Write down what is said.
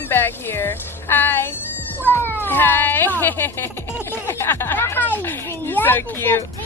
Back here. Hi. Hi. You're so cute.